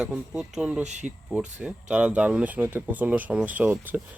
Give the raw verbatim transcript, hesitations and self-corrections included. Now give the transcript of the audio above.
এখন প্রচণ্ড শীত পড়ছে, চারা জার্মিনেশন হতে প্রচণ্ড সমস্যা হচ্ছে।